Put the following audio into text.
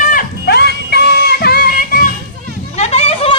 Vande Bharatam. Netaji.